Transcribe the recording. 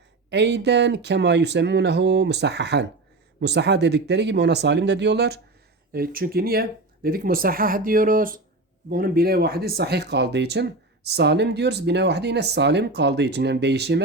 Eyden kema yusemmunehu musahhahan. Musahhah dedikleri gibi ona salim de diyorlar. Çünkü niye? Dedik musahhah diyoruz. Bunun bine vahidi sahih kaldığı için. Salim diyoruz. Bine vahidi yine salim kaldığı için. Yani değişime.